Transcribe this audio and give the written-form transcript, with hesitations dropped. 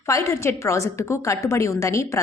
Fighter jet ప్రాజెక్టుకు కట్టుబడి ఉందని.